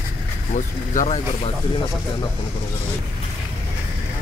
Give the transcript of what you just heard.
जरा एक बार बात करिए ना, सत्याना फ़ोन करो।